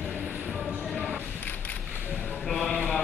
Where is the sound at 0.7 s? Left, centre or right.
Left.